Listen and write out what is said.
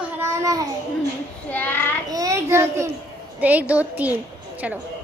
हराना है। 1 2 3। 1 2 3 चलो।